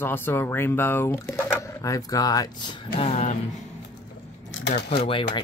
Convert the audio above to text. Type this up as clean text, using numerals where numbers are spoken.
Also a rainbow. I've got, they're put away right